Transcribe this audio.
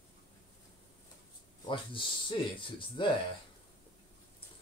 I can see it, it's there.